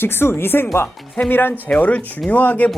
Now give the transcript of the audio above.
직수 위생과 세밀한 제어를 중요하게.